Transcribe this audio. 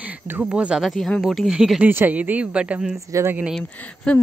धूप बहुत ज़्यादा थी, हमें बोटिंग नहीं करनी चाहिए थी, बट हमने सोचा था कि नहीं। फिर।